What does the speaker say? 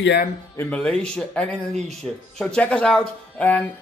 p.m. in Malaysia and Indonesia. So check us out and.